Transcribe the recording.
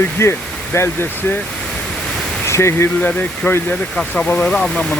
Sevgi beldesi, şehirleri, köyleri, kasabaları anlamına.